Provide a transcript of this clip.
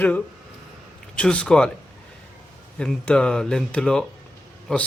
చూసుకోవాలి ఎంత లెంత్లో.